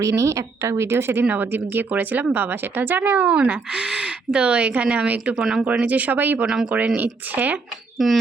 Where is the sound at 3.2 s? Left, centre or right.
Right.